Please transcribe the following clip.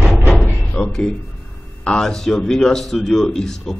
Okay, as your Visual Studio is open.